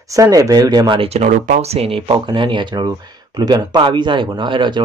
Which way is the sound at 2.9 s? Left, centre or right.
Right.